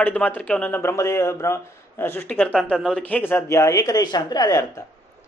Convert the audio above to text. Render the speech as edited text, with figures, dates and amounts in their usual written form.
ಮಾಡಿದ ಮಾತ್ರಕ್ಕೆ ಅವನನ್ನು ಸೃಷ್ಟಿಕರ್ತ ಅಂತ ಅನ್ನೋದಕ್ಕೆ ಹೇಗೆ ಸಾಧ್ಯ? ಏಕದೇಶ ಅಂದರೆ ಅದೇ ಅರ್ಥ.